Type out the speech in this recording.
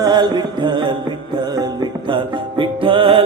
Vitthal Vitthal Vitthal Vitthal.